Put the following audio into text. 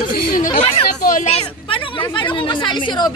Paano po, last? Paano kung kasali si Robin?